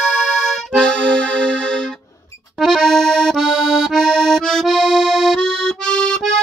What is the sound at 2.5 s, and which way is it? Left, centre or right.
Accordion, centre.